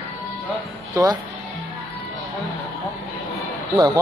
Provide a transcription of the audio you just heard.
走啊！你买花。